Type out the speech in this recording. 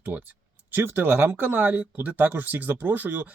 Чи в телеграм-каналі, куди також всіх запрошую.